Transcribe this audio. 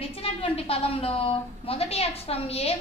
ఇచ్చినటువంటి పదంలో మొదటి అక్షరం ఏ.